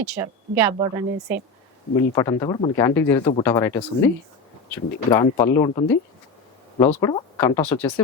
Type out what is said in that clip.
ఇచ్చారు gap border అనేది same. Middle part అంతా కూడా మనకి యాంటిక్ జరీతో బుట్ట వెరైటీ వస్తుంది. చూడండి, గ్రాండ్ పళ్ళు ఉంటుంది. బ్లౌజ్ కూడా కాంట్రాస్ట్ వచ్చేసి.